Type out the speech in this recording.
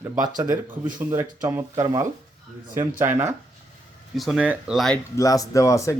এটা বাচ্চাদের খুবই সুন্দর একটা চমৎকার মাল, সেম চায়না। পিছনে লাইট গ্লাস দেওয়া আছে।